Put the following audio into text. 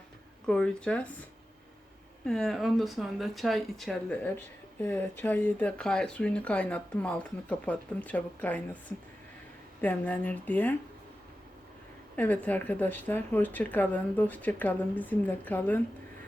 Koyacağız. Ondan sonra da çay içerler. Çayı da suyunu kaynattım, altını kapattım. Çabuk kaynasın, demlenir diye. Evet arkadaşlar, hoşça kalın, dostça kalın, bizimle kalın.